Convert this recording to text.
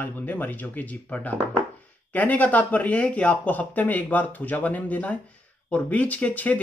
बूंदे मरीजों की जीभ पर डालनी है। कहने का तात्पर्य है कि आपको हफ्ते में एक बार थूजा 1M देना है और बीच के 6 दिन।